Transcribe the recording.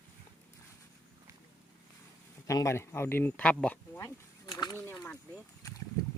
จังบ่นี่เอาดินทับบ่ โอ้ยมันบ่มีแนวมัดเด้